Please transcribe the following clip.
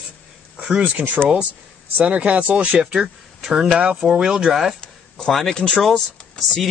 Cruise controls, center console shifter, turn dial four-wheel drive, climate controls, CD.